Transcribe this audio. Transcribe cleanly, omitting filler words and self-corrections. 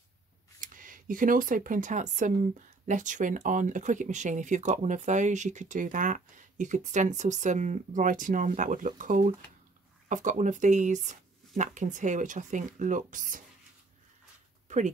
You can also print out some lettering on a Cricut machine. If you've got one of those, you could do that. You could stencil some writing on, that would look cool. I've got one of these napkins here, which I think looks pretty